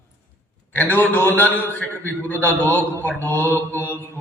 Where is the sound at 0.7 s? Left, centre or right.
Left.